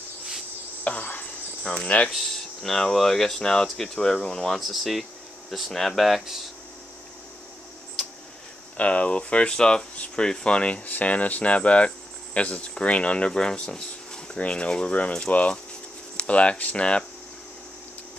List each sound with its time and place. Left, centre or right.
0.9 s cricket: left
1.6 s speech: left
2.1 s speech: centre
8.7 s speech: left